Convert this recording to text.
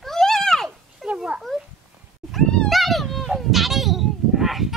Daddy! Daddy!